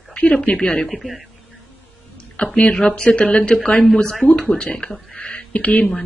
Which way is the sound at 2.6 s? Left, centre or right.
Left.